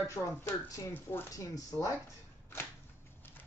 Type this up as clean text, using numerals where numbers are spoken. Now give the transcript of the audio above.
Retro on 13-14 Select.